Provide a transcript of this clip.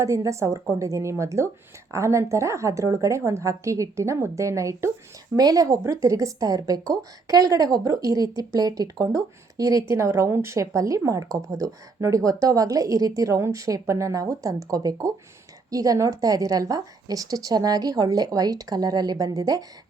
ಸವರ್ಕೊಂಡಿದ್ದೀನಿ ಮೊದಲು. ಆನಂತರ ಅದರೊಳಗಡೆ ಒಂದು ಅಕ್ಕಿ ಹಿಟ್ಟಿನ ಮುದ್ದೆನ ಇಟ್ಟು ಮೇಲೆ ಒಬ್ಬರು ತಿರುಗಿಸ್ತಾ ಇರಬೇಕು, ಕೆಳಗಡೆ ಒಬ್ಬರು ಈ ರೀತಿ ಪ್ಲೇಟ್ ಇಟ್ಕೊಂಡು ಈ ರೀತಿ ನಾವು ರೌಂಡ್ ಶೇಪಲ್ಲಿ ಮಾಡ್ಕೋಬೋದು. ನೋಡಿ, ಹೊತ್ತೋವಾಗಲೇ ಈ ರೀತಿ ರೌಂಡ್ ಶೇಪನ್ನು ನಾವು ತಂದ್ಕೋಬೇಕು. ಈಗ ನೋಡ್ತಾ ಇದ್ದೀರಲ್ವ, ಎಷ್ಟು ಚೆನ್ನಾಗಿ ಒಳ್ಳೆ ವೈಟ್ ಕಲರಲ್ಲಿ ಬಂದಿದೆ.